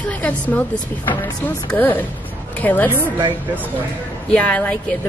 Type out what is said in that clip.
Feel like I've smelled this before. It smells good. Okay, let's. You like this one. Yeah, I like it. The